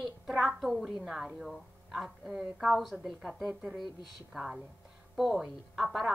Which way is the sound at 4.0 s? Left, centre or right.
Left.